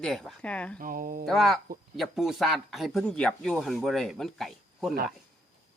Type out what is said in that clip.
เด้ว่ะ ค่ะ โอ้ แต่ว่าอยากปูสาดให้เพิ่นเหยียบอยู่หั่นบ่ได้มันไกลคนหลาย